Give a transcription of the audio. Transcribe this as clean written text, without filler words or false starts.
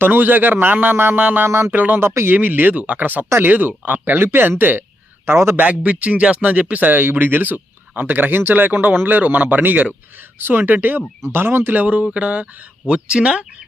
తనూజ గారు నాన్న నాన్న నాన్న అని పిలవడం తప్ప ఏమీ లేదు అక్కడ, సత్తా లేదు, ఆ పెళ్ళిపే అంతే. తర్వాత బ్యాక్ బిచ్చింగ్ చేస్తున్నా అని చెప్పి ఇవిడికి తెలుసు, అంత గ్రహించలేకుండా ఉండలేరు మన భరణి గారు. సో ఏంటంటే బలవంతులు ఎవరు ఇక్కడ వచ్చిన?